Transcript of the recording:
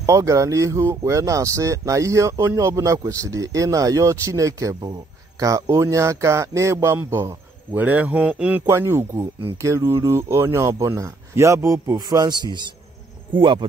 Ọ gara n'ihu wee na-asị na ihe onye ọbụla kwesịrị ị na-ayọ Chineke bụ ka onye aka n'ịgba mbọ were hụ nkwanye ugwu nke ruru onye ọbụla. Ya bụ Pope Francis kwuwapụtara.